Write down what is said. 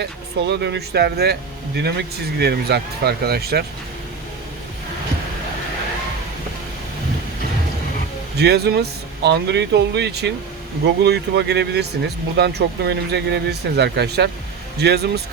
Sola dönüşlerde dinamik çizgilerimiz aktif arkadaşlar. Cihazımız Android olduğu için Google YouTube'a girebilirsiniz. Buradan çoklu menümüze girebilirsiniz arkadaşlar. Cihazımız